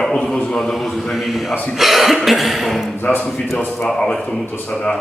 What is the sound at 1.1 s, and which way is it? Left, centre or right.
Cough, centre.